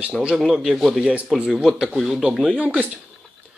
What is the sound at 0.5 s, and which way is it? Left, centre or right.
Speech, centre.